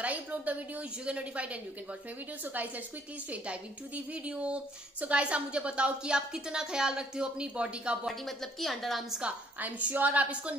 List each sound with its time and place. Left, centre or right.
0.0 s a woman's voice: right
3.3 s a woman's voice: right
8.1 s a woman's voice: centre
9.8 s a woman's voice: right